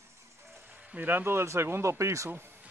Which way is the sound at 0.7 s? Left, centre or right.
Right.